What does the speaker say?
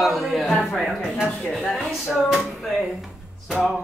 That's right, okay, that's good. That's So.